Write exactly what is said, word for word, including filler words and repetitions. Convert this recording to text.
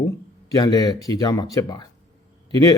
ပြန်လည်ဖြေကြားမှာဖြစ်ပါတယ်။ဒီနေ့။